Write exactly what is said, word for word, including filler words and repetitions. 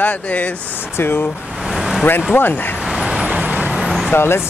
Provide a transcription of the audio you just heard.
That is to rent one. So let's